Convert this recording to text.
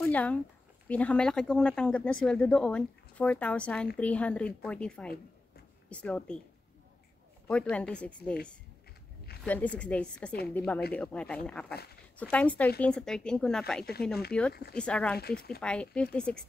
Lang, pinakamalaki kong natanggap na sweldo doon, 4,345 zloty for 26 days. 26 days kasi 'di ba may day off nga tayo na apat. So times 13, sa 13 ko na pa ito kinompute, is around 55 56.